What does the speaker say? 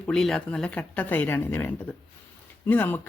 പുളിയില്ലാത്ത നല്ല കട്ട തൈരാണ് ഇതിന് വേണ്ടത്. ഇനി നമുക്ക്